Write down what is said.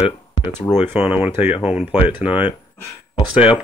It's really fun. I want to take it home and play it tonight. I'll stay up.